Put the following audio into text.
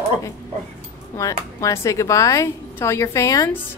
Want to say goodbye to all your fans?